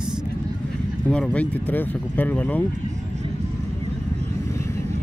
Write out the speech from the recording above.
Número 23 recupera el balón.